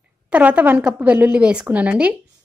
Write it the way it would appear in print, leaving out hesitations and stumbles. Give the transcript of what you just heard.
తర్వాత 1 కప్పు వెల్లుల్లి వేసుకున్నానండి.